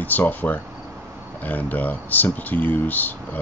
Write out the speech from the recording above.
Software and simple to use.